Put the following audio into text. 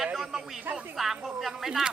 โดนมาหวีผมสางผมยังไม่ได้